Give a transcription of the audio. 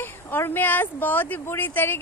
और मैं आज बहुत ही बुरी तरीके।